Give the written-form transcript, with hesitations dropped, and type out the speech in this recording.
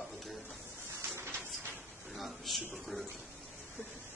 But they're not super critical.